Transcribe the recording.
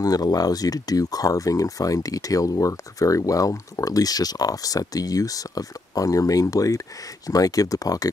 That allows you to do carving and fine detailed work very well, or at least just offset the use of on your main blade, you might give the pocket